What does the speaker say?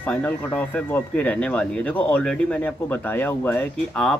Final cut off है वो आपकी रहने वाली है। देखो ऑलरेडी मैंने आपको बताया हुआ है कि आप